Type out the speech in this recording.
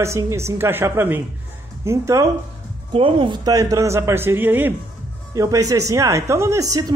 Vai se encaixar para mim. Então, como tá entrando essa parceria aí, eu pensei assim, ah, então não necessito.